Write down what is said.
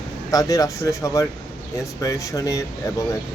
তাদের আসলে সবার ইন্সপিরেশনের এবং।